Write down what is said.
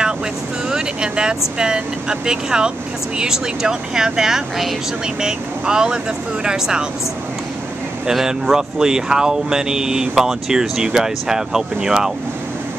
Out with food, and that's been a big help because we usually don't have that. We usually make all of the food ourselves. And then roughly how many volunteers do you guys have helping you out?